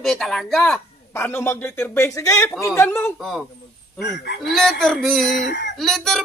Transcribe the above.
B talaga. Paano mag-letter B? Sige, pakinggan mo. Oh. Letter B, letter.